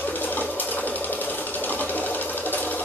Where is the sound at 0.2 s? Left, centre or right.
Left.